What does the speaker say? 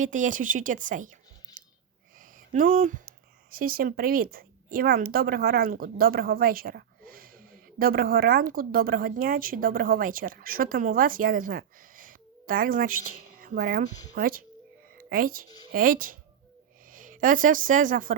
Я чуть-чуть оцей. Ну, всім привіт. І вам доброго ранку, доброго вечора. Доброго ранку, доброго дня чи доброго вечора. Що там у вас, я не знаю. Так, значить, беремо. Ать, еть, еть. І оце все зафарбуємо.